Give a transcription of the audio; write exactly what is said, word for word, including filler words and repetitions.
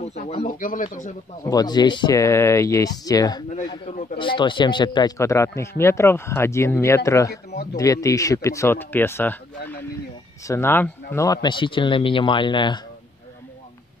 Вот здесь есть сто семьдесят пять квадратных метров, один метр две тысячи пятьсот песо. Цена, но относительно минимальная.